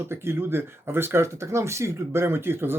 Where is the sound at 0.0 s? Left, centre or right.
Right.